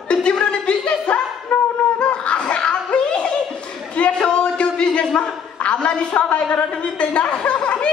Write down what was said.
तिम्रो नि बिजनेस छ? No no no. के छ त्यो बिजनेसमा? हामीलाई नि सफाइ गराउनु मिल्दैन।